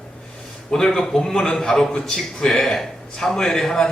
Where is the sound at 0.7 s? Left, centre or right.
Centre.